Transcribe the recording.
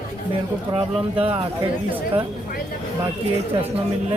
मेरे को प्रॉब्लम था आंखें की इसका, बाकी ये चश्मा मिलने।